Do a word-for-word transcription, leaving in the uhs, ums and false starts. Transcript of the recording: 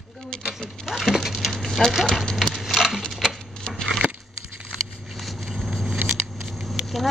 نقوي السكر هكا.